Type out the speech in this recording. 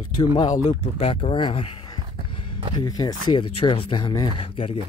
2-mile loop back around. You can't see it, the trail's down there. I've got to get